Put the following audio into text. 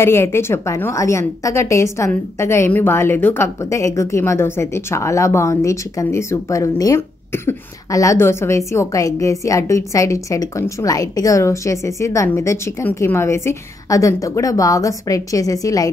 Curry అయితే చెప్పాను. అది అంతగా టేస్ట్ అంతగా ఏమీ బాగాలేదు. కాకపోతే ఎగ్ కీమా దోశ అయితే చాలా బాగుంది, చికెన్ది సూపర్ ఉంది. అలా దోశ వేసి ఒక ఎగ్ వేసి అటు ఇటు సైడ్ ఇటు సైడ్ కొంచెం లైట్గా రోస్ట్ చేసేసి దాని మీద చికెన్ కీమా వేసి అదంతా కూడా బాగా స్ప్రెడ్ చేసేసి లైట్.